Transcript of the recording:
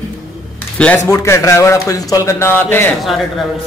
Flash board का driver आपको install करना आते हैं? सारे ड्राइवर।